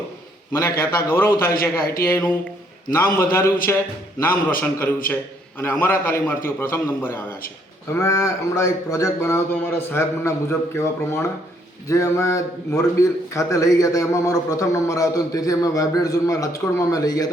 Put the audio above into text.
મને કહેતા ગૌરવ થાય છે કે આઈટીઆઈનું નામ વધાર્યું છે, નામ રોશન કર્યું છે અને અમારા તાલીમાર્થીઓ પ્રથમ નંબરે આવ્યા છે. અમે હમણાં એક પ્રોજેક્ટ બનાવ્યો હતો અમારા સાહેબના મુજબ કહેવા પ્રમાણે, જે અમે મોરબી ખાતે લઈ ગયા હતા, એમાં અમારો પ્રથમ નંબર આવ્યો હતો અને તેથી અમે વાઇબ્રન્ટ ઝોનમાં રાજકોટમાં અમે લઈ ગયા હતા.